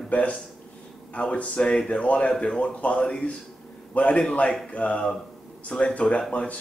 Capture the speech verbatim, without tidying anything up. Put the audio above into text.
Best, I would say they all have their own qualities, but I didn't like uh, Silento that much.